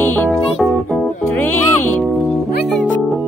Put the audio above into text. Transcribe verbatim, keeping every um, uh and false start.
Train.